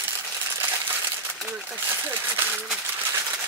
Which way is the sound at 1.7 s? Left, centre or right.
Right.